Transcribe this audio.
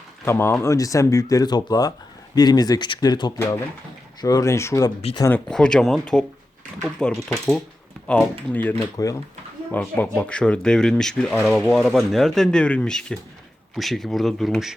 Tamam. Önce sen büyükleri topla. Birimiz de küçükleri toplayalım. Şu örneğin şurada bir tane kocaman top var. Bu topu al, bunu yerine koyalım. Bak bak bak, şöyle devrilmiş bir araba. Bu araba nereden devrilmiş ki? Bu şekilde burada durmuş.